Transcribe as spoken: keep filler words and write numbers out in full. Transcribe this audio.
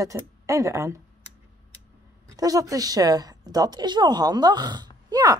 Zetten en weer aan. Dus dat is, uh, dat is wel handig. Ja.